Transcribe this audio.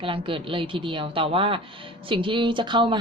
กำลังเกิดเลยทีเดียว แต่ว่าสิ่งที่จะเข้ามา